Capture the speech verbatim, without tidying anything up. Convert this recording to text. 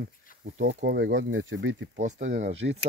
U toku ove godine će biti postavljena žica.